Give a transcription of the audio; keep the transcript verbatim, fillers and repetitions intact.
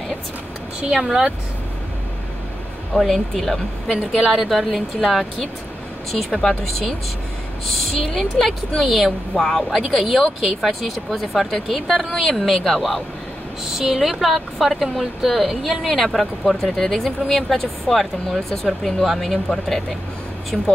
Și i-am luat o lentilă, pentru că el are doar lentila kit cincisprezece patruzeci și cinci și lentila kit nu e wow, adică e ok, face niște poze foarte ok, dar nu e mega wow. Și lui îi plac foarte mult, el nu e neapărat cu portretele, de exemplu mie îmi place foarte mult să surprind oamenii în portrete și în poze.